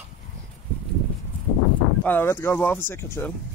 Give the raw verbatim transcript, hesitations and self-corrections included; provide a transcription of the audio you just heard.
Nei, vet du hva, bare for sikkerhets skyld.